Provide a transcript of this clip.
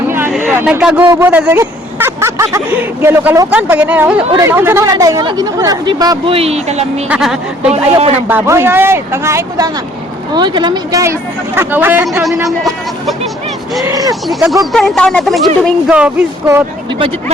Nagkagubo ta sige. Gilukalukan pag ina. Una na unsa naman day nga. Ginoo na di baboy kalami. Ayaw ko ng baboy. Oy, oy, oy, tangaay ko dana. Oy, kalami guys. Kawayan ka ni namo. Nagkagubta ng taon na ito may Domingo, biskot. Di budget.